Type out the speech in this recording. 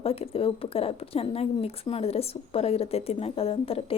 ಹಾಕಿರ್ತೀವಿ, ಉಪ್ಪು ಖಾರ ಹಾಕ್ಬಿಟ್ಟು ಚೆನ್ನಾಗಿ ಮಿಕ್ಸ್ ಮಾಡಿದ್ರೆ ಸೂಪರಾಗಿರುತ್ತೆ ತಿನ್ನೋಕೆ. ಅದೊಂಥರ.